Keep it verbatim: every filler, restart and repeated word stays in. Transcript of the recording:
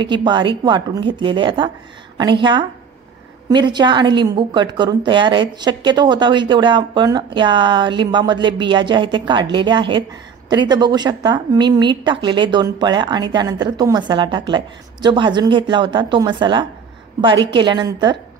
की बारीक वाटून घेतलेले आहे आता. आणि ह्या मिरच्या आणि लिंबू कट करून तयार आहेत. शक्यतो होता होईल तेवढ्या आपण या लिंबामधले बिया जे आहेत ते काढलेले आहेत. तर इथं बघू शकता मी मीठ टाकलेले दोन पळ्या आणि त्यानंतर तो मसाला टाकलाय, जो भाजून घेतला होता तो मसाला बारीक केल्यानंतर.